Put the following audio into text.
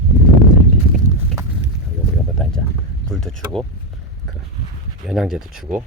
그래서 이렇게 요거다 이제 물도 주고 그 영양제도 주고.